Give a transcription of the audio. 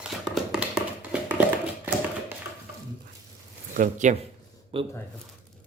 เครื่องเคียงปึ๊บ ใช่ครับ